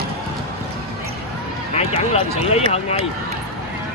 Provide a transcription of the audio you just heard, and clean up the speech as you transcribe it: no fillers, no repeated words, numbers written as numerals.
Hai trắng lên xử lý hơn ngay.